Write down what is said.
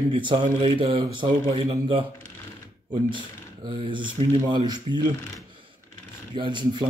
Die Zahnräder sauber ineinander und es ist minimales Spiel. Die einzelnen Flanken.